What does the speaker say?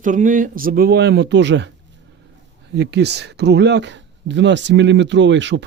Сторони забиваємо теж якийсь кругляк 12 мм, щоб.